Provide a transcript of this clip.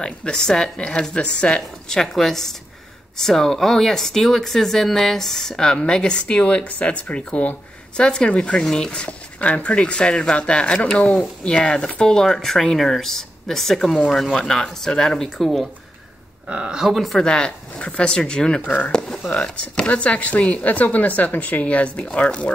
Like the set, it has the set checklist. So, oh yeah, Steelix is in this. Mega Steelix, that's pretty cool. So that's going to be pretty neat. I'm pretty excited about that. I don't know, yeah, the full art trainers, the Sycamore and whatnot. So that'll be cool. Hoping for that Professor Juniper. But let's open this up and show you guys the artwork.